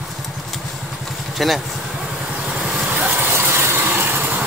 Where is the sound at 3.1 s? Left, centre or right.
Right.